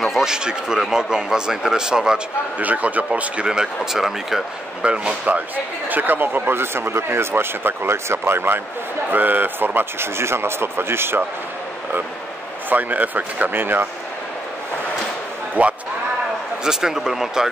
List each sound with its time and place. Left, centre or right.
0.0 s a man's voice: centre
2.6 s speech: right
3.4 s a man's voice: centre
4.8 s speech: right
5.9 s speech: right
9.1 s speech: right
12.6 s speech: right
15.6 s speech: right
16.6 s a man's voice: centre